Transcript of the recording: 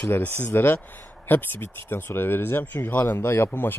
Sizlere hepsi bittikten sonra vereceğim. Çünkü halen daha yapım aşamasında.